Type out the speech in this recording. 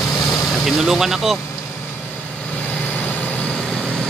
Tinulungan ako.